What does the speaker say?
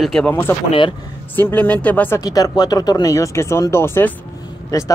El que vamos a poner, simplemente vas a quitar 4 tornillos que son 12. Está